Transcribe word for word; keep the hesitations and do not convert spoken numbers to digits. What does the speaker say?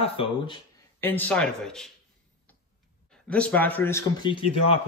Cathodes inside of it. This battery is completely the opposite.